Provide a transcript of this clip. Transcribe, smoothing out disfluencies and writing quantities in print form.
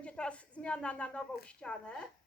Będzie teraz zmiana na nową ścianę.